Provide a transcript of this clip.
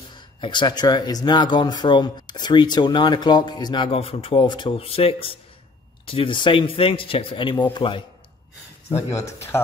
etc. Is now gone from 3 till 9 o'clock, is now gone from 12 till 6 to do the same thing to check for any more play. It's like you had to.